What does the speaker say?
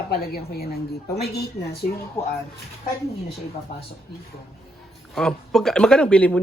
Papalagyan ko yan ng gate. Pag may gate na, so yung upuan, kahit hindi na siya ipapasok dito. Ah, magkano bili mo?